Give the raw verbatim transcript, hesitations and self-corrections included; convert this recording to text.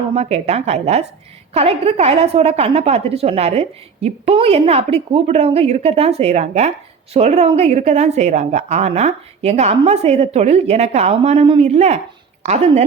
ஆர்வமாக கேட்டான் கைலாஸ். கலெக்டர் கைலாசோட கண்ணை பார்த்துட்டு சொன்னார், இப்போவும் என்ன அப்படி கூப்பிடுறவங்க இருக்கத்தான் செய்கிறாங்க, சொல்கிறவங்க இருக்க தான் செய்கிறாங்க. ஆனால் எங்கள் அம்மா செய்த தொழில் எனக்கு அவமானமும் இல்லை, அது.